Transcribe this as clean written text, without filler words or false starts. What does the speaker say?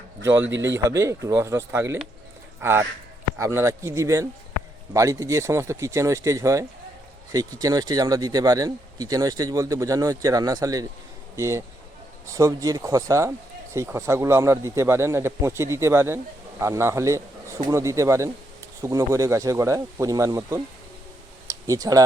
জল দিলেই হবে, একটু রস রস থাকলে। আর আপনারা কি দিবেন, বাড়িতে যে সমস্ত কিচেন ওয়েস্টেজ হয় সেই কিচেন ওয়েস্টেজ আমরা দিতে পারেন। কিচেন ওয়েস্টেজ বলতে বোঝানো হচ্ছে রান্নাশালের যে সবজির খোসা, সেই খোসাগুলো আপনারা দিতে পারেন, এটা পচে দিতে পারেন, আর না হলে শুকনো দিতে পারেন, শুকনো করে গাছের গোড়ায় পরিমাণ মতন। এছাড়া।